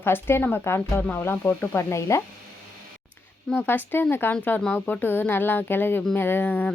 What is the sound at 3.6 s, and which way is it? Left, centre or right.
A woman's voice, left.